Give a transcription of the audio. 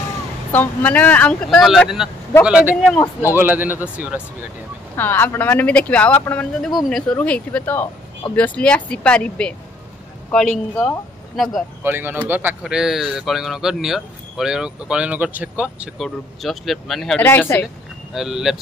ମାନେ ଆମକୁ ତ ଗୋଟେ ଦିନରେ ମସଲା। ମୁଁ ଗଲା ଦିନ ତ ସିଓର ଆସିବି କାଟିବା ପାଇଁ। ହଁ, ଆପଣମାନେ ବି ଦେଖିବେ। ଆଉ ଆପଣମାନେ ଯଦି ଭୁବନେଶ୍ୱରରୁ ହେଇଥିବେ ତ ଅବଭିୟସଲି ଆସିପାରିବେ କଳିଙ୍ଗ ନଗର। କଳିଙ୍ଗନଗର ପାଖରେ, Kalinganagar near Kalinganagar ଛେକ, ଛେକରୁ just left, ମାନେ Right side. Left.